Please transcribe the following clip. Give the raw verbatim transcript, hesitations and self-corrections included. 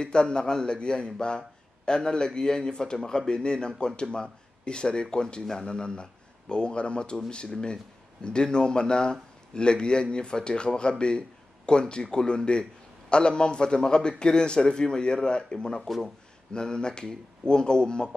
Itan naxan lagiyanyi ba ana lagiyanyi fatama xa be ne nan kontima i sare konti na nanana ba won xana mato misilime ndi no mana lagiyanyi fate xa be konti kolonde. Ala man fatama xa be keren sare fima yerra e muna kolon. Nana naki won xa won.